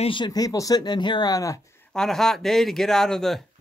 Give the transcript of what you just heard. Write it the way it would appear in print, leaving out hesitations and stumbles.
Ancient people sitting in here on a hot day to get out of the